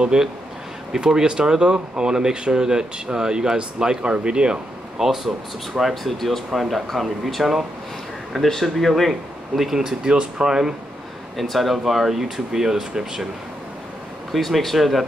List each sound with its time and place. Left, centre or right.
0.1 s speech: centre
4.9 s speech: centre
9.6 s speech: centre
11.3 s speech: centre
14.3 s speech: centre